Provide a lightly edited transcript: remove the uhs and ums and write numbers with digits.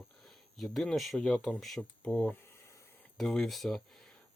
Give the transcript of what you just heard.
Єдине, що я там ще подивився.